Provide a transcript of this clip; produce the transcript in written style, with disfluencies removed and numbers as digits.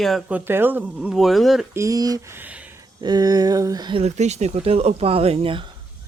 Котел, бойлер і електричний котел опалення.